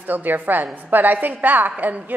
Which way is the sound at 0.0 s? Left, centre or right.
Right.